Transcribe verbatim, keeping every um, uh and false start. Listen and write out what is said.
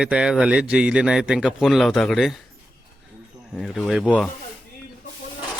तयार झाले, जे इले नाही त्यांका फोन लावता कडे. इकडे वैभव.